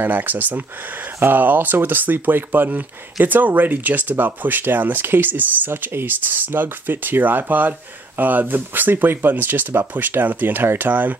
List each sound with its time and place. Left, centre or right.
0.0 s speech: right